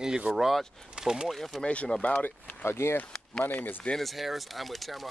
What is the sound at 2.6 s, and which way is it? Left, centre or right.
Speech, left.